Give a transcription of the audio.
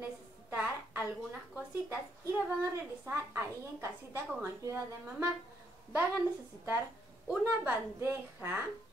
Necesitar algunas cositas y las van a realizar ahí en casita con ayuda de mamá. Van a necesitar una bandeja.